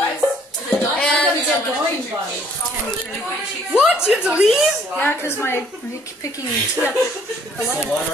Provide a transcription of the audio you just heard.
And I gotta get going by 10:30. What? You have to leave? Yeah, because my picking tea up at 11.